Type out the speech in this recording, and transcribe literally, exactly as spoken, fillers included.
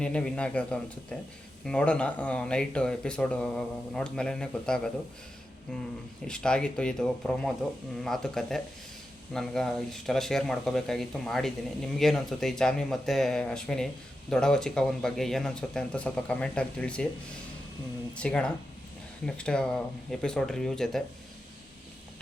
Win ಆಗೋದು ಅನಿಸುತ್ತೆ. ನೋಡೋಣ, ನೈಟ್ ಎಪಿಸೋಡು ನೋಡಿದ್ಮೇಲೆ ಗೊತ್ತಾಗೋದು. ಇಷ್ಟಾಗಿತ್ತು ಇದು ಪ್ರೊಮೋದು ಮಾತುಕತೆ. ನನಗೆ ಇಷ್ಟೆಲ್ಲ ಶೇರ್ ಮಾಡ್ಕೋಬೇಕಾಗಿತ್ತು, ಮಾಡಿದ್ದೀನಿ. ನಿಮ್ಗೇನು ಅನಿಸುತ್ತೆ ಈ ಜಾನ್ವಿ ಮತ್ತು ಅಶ್ವಿನಿ ದೊಡ್ಡವ ಚಿಕ್ಕವನ ಬಗ್ಗೆ ಏನು ಅನಿಸುತ್ತೆ ಅಂತ ಸ್ವಲ್ಪ ಕಮೆಂಟಾಗಿ ತಿಳಿಸಿ. ಸಿಗೋಣ next episode review ಜೊತೆ.